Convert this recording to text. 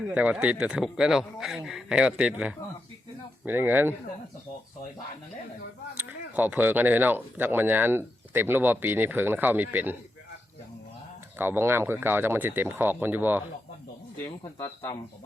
แต่ว่าติดแต่ถูกแล้วเนาะ ให้ว่าติดนะ ไม่ได้เงิน ขอเพิงกันเลยพี่น้องจักมันยานเต็มแล้วบ่ปีนี้เพิงนะเข้ามีเป็น เก่าบ่งามคือเก่าจักมันสิเต็มคอกมันอยู่บ่ เต็มคนตัดต่ำ